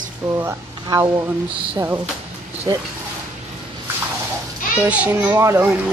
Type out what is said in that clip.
For an hour and so. Sit pushing water in.